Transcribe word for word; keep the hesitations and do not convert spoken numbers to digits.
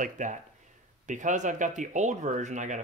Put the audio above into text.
Like that. Because I've got the old version, I got a